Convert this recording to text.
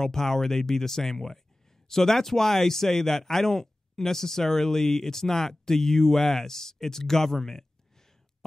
Power, they'd be the same way. So that's why I say that I don't necessarily, it's not the U.S., it's government.